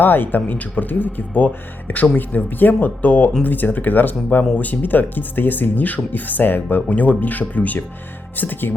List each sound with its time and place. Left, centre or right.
0.0 s speech: left